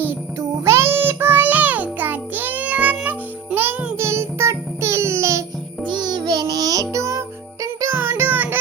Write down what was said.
തൂവൽ പോലെ കാറ്റിൽ വന്ന് നെഞ്ചിൽ തൊട്ടില്ലേ ജീവനെ. To to to.